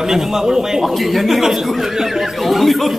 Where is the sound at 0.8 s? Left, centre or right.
Centre.